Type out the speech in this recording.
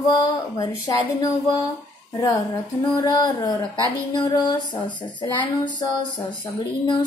વ વરસાદનો વ, ર રથનો ર, ર રકાબીનો ર, સ સસલાનો સ, સ સગડીનો.